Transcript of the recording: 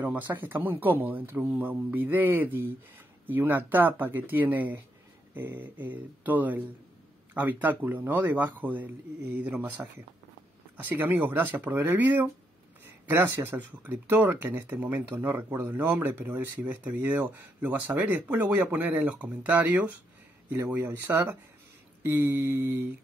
Hidromasaje está muy cómodo entre un bidet y una tapa que tiene todo el habitáculo, ¿no?, debajo del hidromasaje. Así que amigos, gracias por ver el video. Gracias al suscriptor, que en este momento no recuerdo el nombre, pero él si ve este video lo va a saber y después lo voy a poner en los comentarios y le voy a avisar. Y